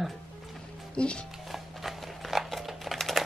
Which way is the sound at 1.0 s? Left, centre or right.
Left.